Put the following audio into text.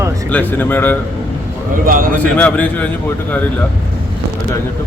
അല്ലേ? സിനിമയുടെ നമ്മൾ സിനിമ അഭിനയിച്ച് കഴിഞ്ഞ് പോയിട്ട് കാര്യമില്ല. അത് കഴിഞ്ഞിട്ട്.